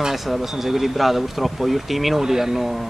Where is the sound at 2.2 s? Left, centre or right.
Centre.